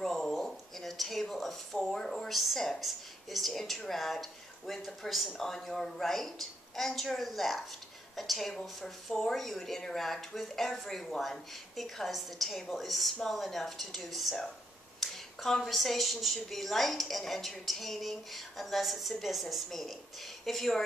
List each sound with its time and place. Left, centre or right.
0.0 s a woman's voice: centre
15.0 s a sound: centre
15.6 s a woman's voice: centre